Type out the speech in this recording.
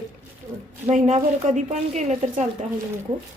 महिनाभर कधी पण केलं तर चालतं हळदी कुंकू.